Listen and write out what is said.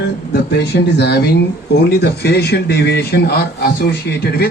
The patient is having only the facial deviation or associated with.